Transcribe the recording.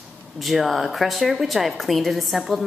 Jaw Crusher, which I have cleaned and assembled.